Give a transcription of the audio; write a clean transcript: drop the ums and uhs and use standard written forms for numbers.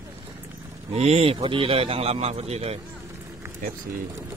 นี่พอดีเลยนางรำมาพอดีเลย FC